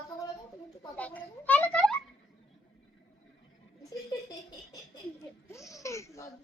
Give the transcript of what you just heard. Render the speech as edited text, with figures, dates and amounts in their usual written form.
Hello করো।